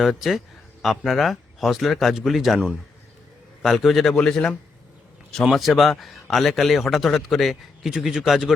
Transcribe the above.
হচ্ছে আপনারা হসলার কাজগুলি জানুন। কালকেও যেটা বলেছিলাম, সমাজসেবা আলে কালে হঠাৎ হঠাৎ করে কিছু কিছু কাজ।